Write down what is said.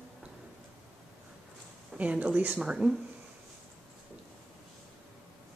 And Elise Martin.